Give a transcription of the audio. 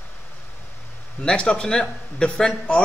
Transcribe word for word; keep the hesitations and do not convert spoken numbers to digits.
Next option है different.